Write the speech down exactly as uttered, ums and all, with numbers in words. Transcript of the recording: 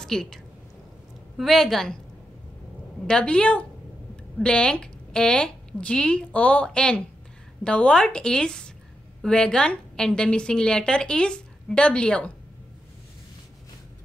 Basket. Wagon. W blank A G O N. The word is wagon and the missing letter is W.